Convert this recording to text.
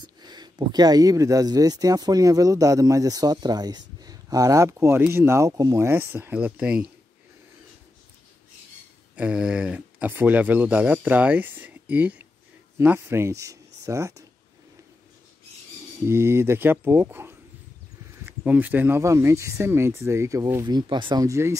Porque a híbrida às vezes tem a folhinha aveludada, mas é só atrás. A arábica original, como essa, ela tem a folha aveludada atrás e na frente, certo? E daqui a pouco vamos ter novamente sementes aí, que eu vou vir passar um dia em